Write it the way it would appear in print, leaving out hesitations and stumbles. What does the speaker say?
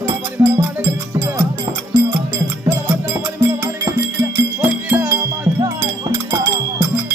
பரிமள வாடைகள் வீசிட.